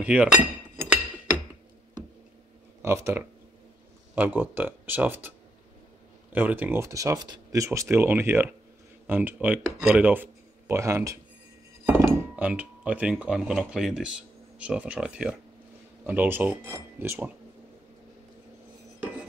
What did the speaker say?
Here, after I've got the shaft, everything off the shaft, this was still on here, and I got it off by hand, and I think I'm gonna clean this surface right here, and also this one.